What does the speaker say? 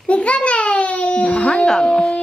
なんだろう。